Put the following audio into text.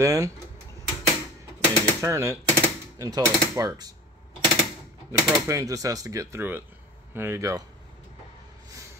In, and you turn it until it sparks. The propane just has to get through it. There you go.